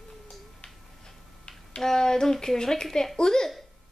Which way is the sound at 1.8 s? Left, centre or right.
Centre.